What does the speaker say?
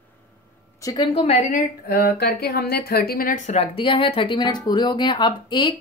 Chicken को marinate करके हमने 30 मिनट्स रख दिया है। 30 मिनट्स पूरे हो गए हैं। अब एक